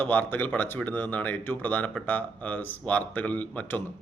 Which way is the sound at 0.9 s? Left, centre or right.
Left.